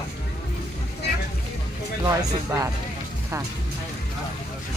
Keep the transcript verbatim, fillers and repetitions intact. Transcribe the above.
ร้อยสิบบาทค่ะ